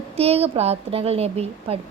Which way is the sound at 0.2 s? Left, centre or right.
Right.